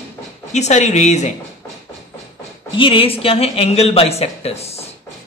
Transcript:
ये सारी रेज हैं। ये रेज क्या है? Angle bisectors.